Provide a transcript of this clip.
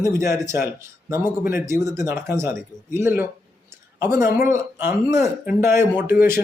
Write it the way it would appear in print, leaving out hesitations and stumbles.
വിചാരിച്ചാൽ നമുക്ക് പിന്നെ ജീവിതത്തിൽ നടക്കാൻ സാധിക്കുമോ? ഇല്ലല്ലോ. അപ്പോൾ നമ്മൾ അന്ന് ഉണ്ടായ മോട്ടിവേഷൻ.